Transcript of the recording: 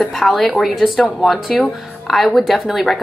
Palette or you just don't want to, I would definitely recommend.